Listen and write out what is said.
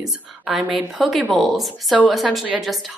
I made poke bowls. So essentially I just